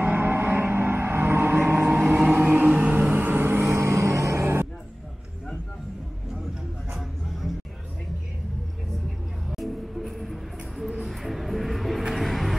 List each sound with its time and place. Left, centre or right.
0.0 s music: right
1.9 s music: right
3.0 s a sound: right
3.8 s music: right
6.9 s music: centre
9.5 s music: centre